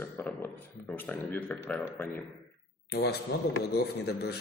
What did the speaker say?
Поработать, потому что они бьют, как правило, по ним. У вас много врагов недоброжелателей?